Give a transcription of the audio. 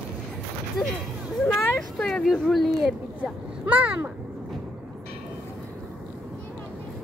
Ты знаешь, что я вижу лебедя? Мама!